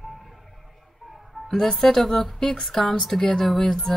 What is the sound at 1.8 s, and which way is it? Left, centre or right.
Speech, centre.